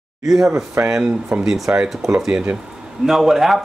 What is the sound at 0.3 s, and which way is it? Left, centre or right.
Speech, centre.